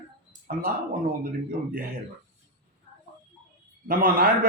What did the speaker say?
ನಾನು ಒಂದು ನಿಮಗೆ ಒಂದು ದೇಹ ಇರಬೇಕು. ನಮ್ಮ ನಾರಾಯಣ.